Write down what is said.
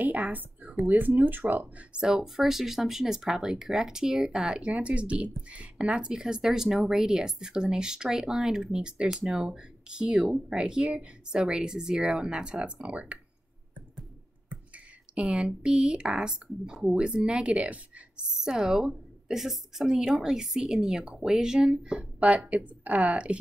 A asks, who is neutral? So first, your assumption is probably correct here. Your answer is D, and that's because there's no radius. This goes in a straight line, which means there's no Q right here. So radius is 0, and that's how that's going to work. And B asks, who is negative? So this is something you don't really see in the equation, but it's if